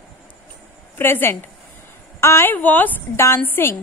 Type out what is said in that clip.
Present. I was dancing.